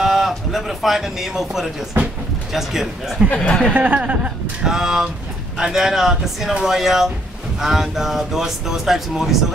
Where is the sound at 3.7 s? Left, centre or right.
Right.